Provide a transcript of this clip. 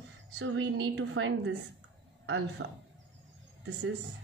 So we need to find this alpha. This is